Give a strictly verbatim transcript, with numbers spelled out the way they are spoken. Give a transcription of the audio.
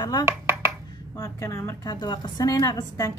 Allah. Waa kana. Marka hadda waa qasanaynaa qasitaanka.